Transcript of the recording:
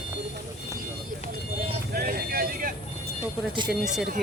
উপরে থেকে নিচের।